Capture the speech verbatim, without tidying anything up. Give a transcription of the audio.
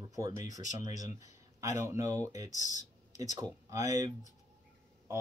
Report me for some reason. I don't know. It's it's cool. I've